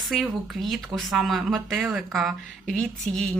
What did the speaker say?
Красиву квітку, саме метелика від цієї.